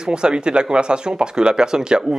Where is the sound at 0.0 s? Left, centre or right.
Right.